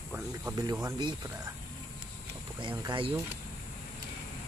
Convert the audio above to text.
Kuan bi pabiluhan bi para papo kayang kayo.